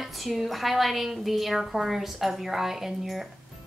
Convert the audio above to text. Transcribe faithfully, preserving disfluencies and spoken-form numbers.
To highlighting the inner corners of your eye and your